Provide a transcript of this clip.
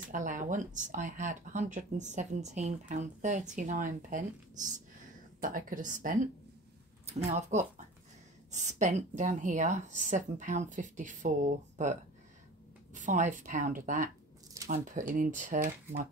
Allowance, I had £117.39 that I could have spent. Now I've got spent down here £7.54, but £5 of that I'm putting into my